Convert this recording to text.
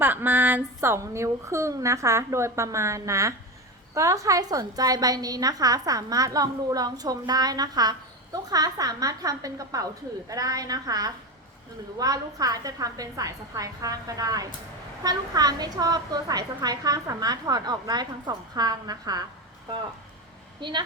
ประมาณ 2 นิ้วครึ่งนะคะ โดยประมาณนะ ก็ใครสนใจใบนี้นะคะ สามารถลองดูลองชมได้นะคะ ลูกค้าสามารถทำเป็นกระเป๋าถือก็ได้นะคะ หรือว่าลูกค้าจะทำเป็นสายสะพายข้างก็ได้ ถ้าลูกค้าไม่ชอบตัวสายสะพายข้างสามารถถอดออกได้ทั้งสองข้างนะคะ ก็ นี่นะ